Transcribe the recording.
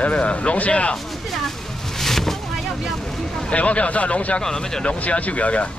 龙虾。哎，我叫啥龙虾，讲人要食龙虾手举起来。